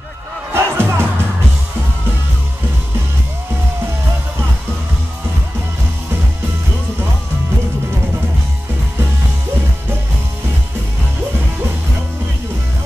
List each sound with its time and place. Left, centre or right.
0.5 s music: right